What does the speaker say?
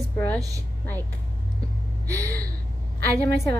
Brush, like, I tell myself.